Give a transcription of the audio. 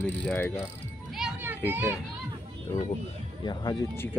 मिल जाएगा, ठीक है। तो यहाँ जो चिकन।